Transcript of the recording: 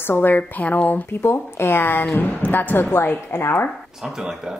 solar panel people, and that took like an hour. Something like that.